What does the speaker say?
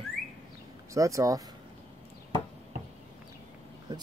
So that's off. Let's